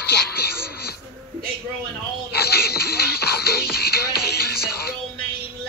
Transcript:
Get this. They growing all the wrong crops, wheat grass and romaine.